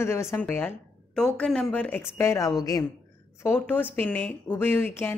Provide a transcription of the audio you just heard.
ദിവസം പോയാൽ token number expire ആവുകയും ഫോട്ടോസ് പിന്നെ ഉപയോഗിക്കാൻ.